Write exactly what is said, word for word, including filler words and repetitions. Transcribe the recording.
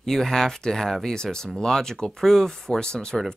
You have to have either some logical proof or some sort of